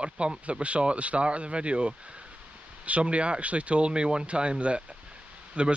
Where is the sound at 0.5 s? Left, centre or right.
Right.